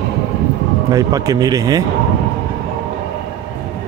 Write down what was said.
Ahí para que mire, ¿eh?